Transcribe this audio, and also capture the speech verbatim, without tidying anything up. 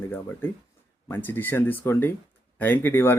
కాబట్టి మంచి డిసిషన్ తీసుకోండి. టైంకి డివార్మింగ్.